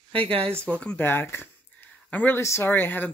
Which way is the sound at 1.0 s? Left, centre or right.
Left.